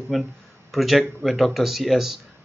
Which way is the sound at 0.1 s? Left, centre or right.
Centre.